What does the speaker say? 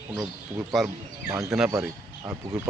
কোনো পুকুর পাড় ভাঙতে না পারে। আর পুকুর।